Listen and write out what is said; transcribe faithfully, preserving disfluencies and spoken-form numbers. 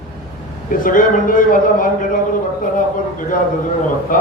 हे सगळे मंडळी माझ्या मानखटाकडे बघताना आपण वेगळ्या नजरेने बघता.